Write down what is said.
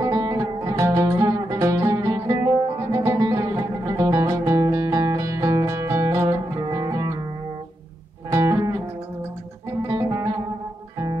(no speech)